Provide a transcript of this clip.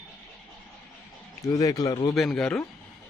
దూదేకుల రూబేన్ గారు.